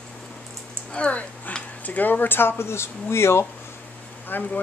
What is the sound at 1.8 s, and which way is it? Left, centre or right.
A woman's voice, left.